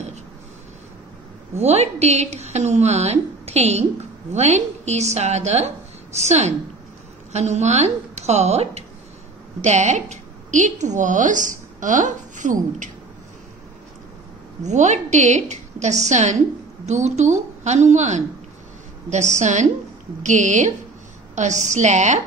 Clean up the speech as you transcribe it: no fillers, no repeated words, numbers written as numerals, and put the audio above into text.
What did Hanuman think when he saw the sun? Hanuman thought that it was a fruit. What did the sun do to Hanuman? The sun gave a slap.